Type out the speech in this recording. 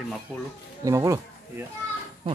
50. 50? Iya.